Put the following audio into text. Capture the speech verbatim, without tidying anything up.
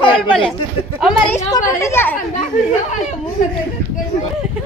ખબર પડે. અમારે ઈસકો તૂટી જાય.